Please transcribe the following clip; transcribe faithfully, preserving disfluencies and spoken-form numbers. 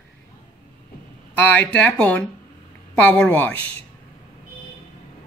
I tap on power wash.